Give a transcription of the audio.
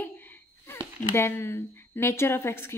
Then nature of.